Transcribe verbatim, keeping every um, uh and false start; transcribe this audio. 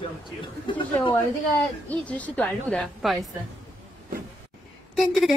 就是我这个一直是短路的，不好意思。噔噔噔。